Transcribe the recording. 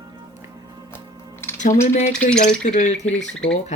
저물매 그 12를 데리시고.